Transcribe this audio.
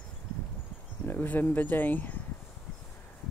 November day.